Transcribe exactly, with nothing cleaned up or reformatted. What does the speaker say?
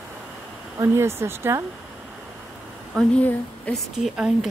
Und hier ist der Stamm. Und hier ist die Eingang.